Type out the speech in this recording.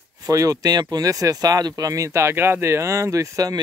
Foi o tempo necessário para mim estar gradeando e